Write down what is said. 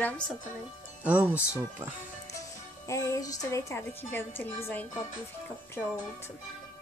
Amo sopa, né? Amo sopa. É, e a gente tá deitado aqui vendo televisão enquanto não fica pronto.